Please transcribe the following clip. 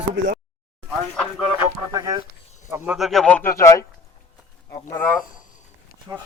আইন শৃঙ্খলা পক্ষ থেকে আপনাদেরকে বলতে চাই, আপনারা।